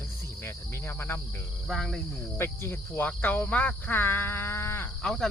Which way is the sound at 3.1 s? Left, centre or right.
Left.